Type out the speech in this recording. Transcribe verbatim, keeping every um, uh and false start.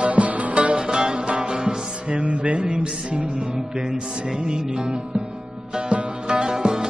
Sen benimsin, ben seninim.